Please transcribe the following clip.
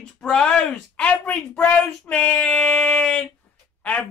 Bros. Average Bros, man.